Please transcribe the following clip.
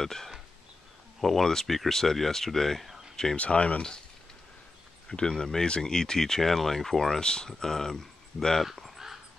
What one of the speakers said yesterday, James Hyman, who did an amazing ET channeling for us, that